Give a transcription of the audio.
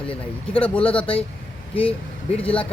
नाही. एकीकडे बोललं जात आहे की बीड जिल्हा.